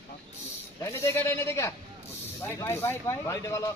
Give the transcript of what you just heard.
ডাইনে দেখা, ডাইনে দেখা। ভাই, ভাই, ভাই, ভাই। ভাইটা ভালো।